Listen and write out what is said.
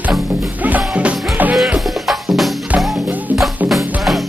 Come on, come on. Yeah.